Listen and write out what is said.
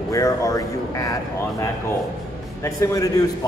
Where are you at on that goal? Next thing we're gonna do is